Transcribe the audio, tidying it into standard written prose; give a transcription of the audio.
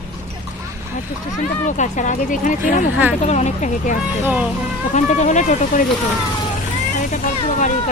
Metro স্টেশনটা পুরো কাছে, আর আগে যেখানে ছিলাম ওখান থেকে আবার অনেকটা হেঁটে আসতে, ওখান থেকে হলে টোটো করে যেতে হতো। আর এটা পুরো বাড়ির।